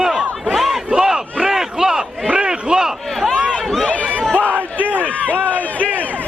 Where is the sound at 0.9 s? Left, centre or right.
Centre.